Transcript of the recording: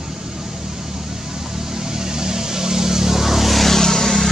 (no speech)